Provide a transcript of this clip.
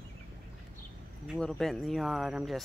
A little bit in the yard. I'm just